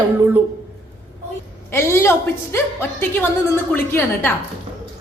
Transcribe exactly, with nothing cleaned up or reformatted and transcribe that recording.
ഉള്ളൂ. എല്ലാം ഒപ്പിച്ചിട്ട് ഒറ്റയ്ക്ക് വന്ന് നിന്ന് കുളിക്കുകയാണ് കേട്ടാ.